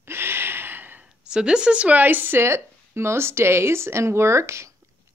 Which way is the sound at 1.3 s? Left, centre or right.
Centre.